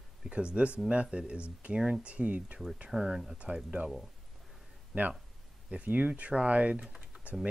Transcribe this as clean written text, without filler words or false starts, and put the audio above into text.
Because this method is guaranteed to return a type double. Now, if you tried to